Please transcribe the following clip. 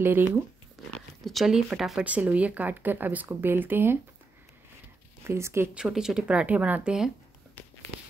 ले रही हूँ। तो चलिए फटाफट से लोइयाँ काट कर अब इसको बेलते हैं, फिर इसके एक छोटे छोटे पराठे बनाते हैं।